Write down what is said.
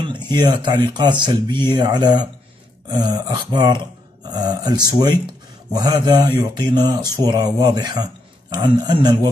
هي تعليقات سلبية على أخبار السويد، وهذا يعطينا صورة واضحة عن أن الوضع.